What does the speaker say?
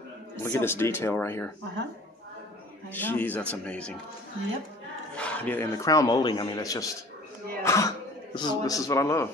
Look at this detail right here. Uh-huh. Jeez, that's amazing. Yep. And the crown molding, I mean, it's just, Yeah. This is what I love.